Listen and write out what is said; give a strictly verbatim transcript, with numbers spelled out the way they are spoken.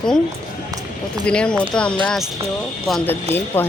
প্রতিদিনের মতো আমরা আজকেও বন্ধের দিন।